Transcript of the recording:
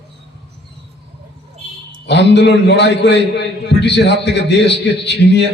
আন্দোলন লড়াই করে ব্রিটিশের হাত থেকে দেশকে ছিনিয়ে।